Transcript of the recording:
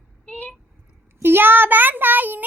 Ya ben daha yeni.